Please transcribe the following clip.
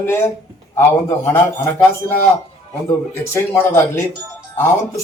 ಆ ಒಂದು ಹಣಕಾಸಿನ ಒಂದು ಎಕ್ಸ್ಚೇಂಜ್ ಮಾಡೋದಾಗ್ಲಿ, ಆ ಒಂದು.